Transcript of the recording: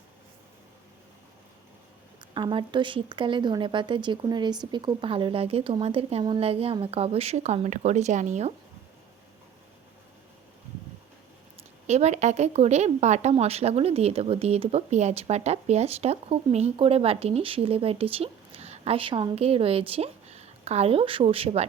আমার তো শীতকালে ধনেপাতার যে কোনো রেসিপি খুব ভালো লাগে, তোমাদের কেমন লাগে আমাকে অবশ্যই কমেন্ট করে জানিও। এবার এক এক করে বাটা মশলাগুলো দিয়ে দেবো। দিয়ে দেবো পেঁয়াজ বাটা। পেঁয়াজটা খুব মিহি করে বাটিনি, শিলে বেটেছি। আর সঙ্গে রয়েছে কালো সর্ষে বাটা।